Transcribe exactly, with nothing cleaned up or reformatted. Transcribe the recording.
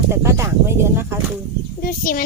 แต่ก็ด่างไม่เยอะนะคะดู ดูสิมัน